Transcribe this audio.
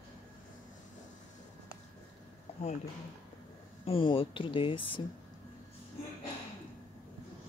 Olha, um outro desse.